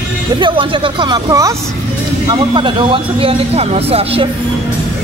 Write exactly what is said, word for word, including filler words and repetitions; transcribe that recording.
If you want, you can come across. I'm gonna don't want to be on the camera, so I shift.